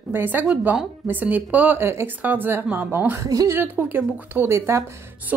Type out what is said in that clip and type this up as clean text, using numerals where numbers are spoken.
Ben, ça goûte bon, mais ce n'est pas extraordinairement bon. Je trouve qu'il y a beaucoup trop d'étapes,